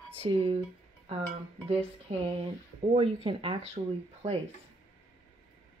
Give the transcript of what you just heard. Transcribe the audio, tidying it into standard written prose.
to this can, or you can actually place